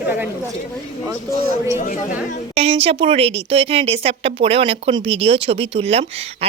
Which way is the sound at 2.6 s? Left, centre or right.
Right.